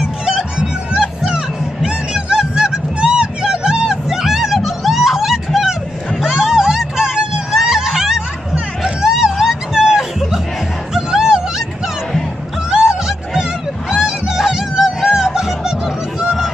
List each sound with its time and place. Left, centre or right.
0.0 s music: centre
6.2 s hubbub: centre
8.5 s music: centre
12.7 s music: centre